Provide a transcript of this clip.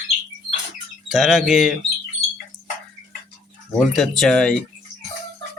তার আগে বলতে চাই।